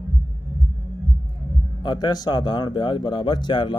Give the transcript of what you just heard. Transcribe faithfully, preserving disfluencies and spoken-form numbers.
अतः साधारण ब्याज बराबर चार लाख।